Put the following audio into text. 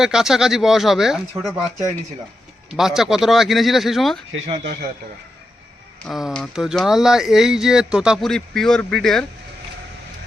কাছাকাছি বয়স হবে। আমি ছোট বাচ্চা এনেছিলাম। বাচ্চা কত টাকা কিনেছিলে সেই সময়? সেই সময় 10,000 টাকা। তো জনাল্লা, এই যে তোতাপুরি পিওর ব্রিডের।